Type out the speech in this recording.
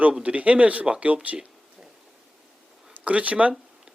여러분들이 헤맬 수밖에 없지. 그렇지만.